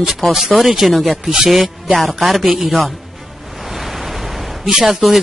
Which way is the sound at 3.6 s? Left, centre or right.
Centre.